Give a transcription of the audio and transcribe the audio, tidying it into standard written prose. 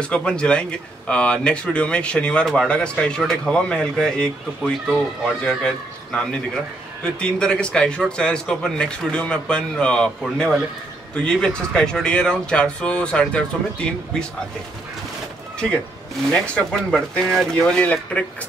इसको अपन जलाएंगे next video में। एक शनिवार वाड़ा का स्काई शॉट, एक हवा महल का, एक तो कोई तो और जगह का नाम नहीं दिख रहा। तो ये तीन तरह के स्काई शॉट्स हैं, इसको अपन नेक्स्ट वीडियो में अपन फोड़ने वाले। तो ये भी अच्छा स्काई शॉट, ये अराउंड 400 450 में 3 पीस आते हैं, ठीक है। नेक्स्ट अपन बढ़ते हैं यार, ये वाली इलेक्ट्रिक।